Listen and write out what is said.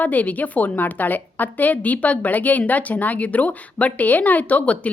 ದೇವಿಗೆ ಫೋನ್ ಮಾಡ್ತಾಳೆ. ಅತ್ತೆ, ದೀಪಕ್ ಬೆಳಗ್ಗೆಯಿಂದ ಚೆನ್ನಾಗಿದ್ರು, ಬಟ್ ಏನಾಯ್ತೋ ಗೊತ್ತಿಲ್ಲ.